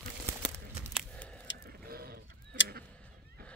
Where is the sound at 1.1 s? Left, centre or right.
Left.